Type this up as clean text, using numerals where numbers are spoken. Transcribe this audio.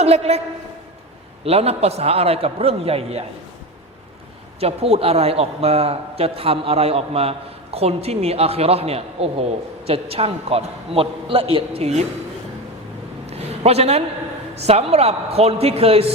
เล็กๆแล้วนับภาษาอะไรกับเรื่องใหญ่ๆจะพูดอะไรออกมาจะทำอะไรออกมาคนที่มีอาคิเราะห์เนี่ยโอ้โหจะชั่งก่อนหมดละเอียดถี่ยิบ เพราะฉะนั้นสำหรับคนที่เคย